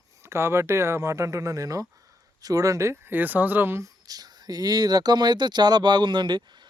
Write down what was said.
కాబట్టి ఆ మాట అంటున్నా నేను. చూడండి, ఈ సంవత్సరం ఈ రకం అయితే చాలా బాగుందండి.